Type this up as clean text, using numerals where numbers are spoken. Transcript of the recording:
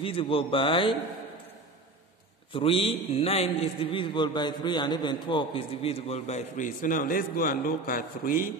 Divisible by 3, 9 is divisible by 3, and even 12 is divisible by 3. So now let's go and look at 3.